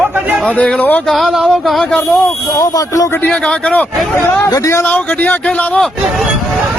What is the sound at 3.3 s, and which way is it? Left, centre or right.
Speech, centre.